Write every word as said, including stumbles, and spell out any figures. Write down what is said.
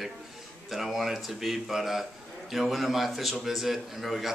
Than I wanted it to be, but uh, you know, went on my official visit and really got.